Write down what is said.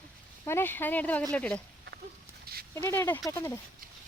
മോനെ, അതിനെ എടുത്ത് ബക്കറ്റിലോട്ടിട്. ഇട് ഇട് ഇട്, പെട്ടെന്നിട്.